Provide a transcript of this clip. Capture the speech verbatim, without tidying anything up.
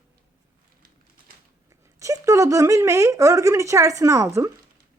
Çift doladığım ilmeği örgümün içerisine aldım.